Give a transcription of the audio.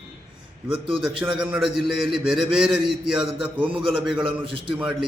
ಇವತ್ತು ದಕ್ಷಿಣ ಕನ್ನಡ ಜಿಲ್ಲೆಯಲ್ಲಿ ಬೇರೆ ಬೇರೆ ರೀತಿಯಾದಂಥ ಕೋಮುಗಲಭೆಗಳನ್ನು ಸೃಷ್ಟಿ ಮಾಡಲಿಕ್ಕೆ.